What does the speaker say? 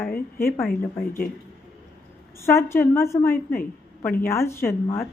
हे पाहिलं पाहिजे. 7 जन्माचं माहीत नाही, पण याच जन्मात.